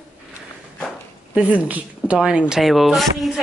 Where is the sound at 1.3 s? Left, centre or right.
Right.